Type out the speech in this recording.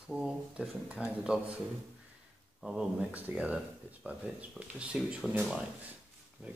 Four different kinds of dog food. I will mix together bits by bits, but just see which one you like.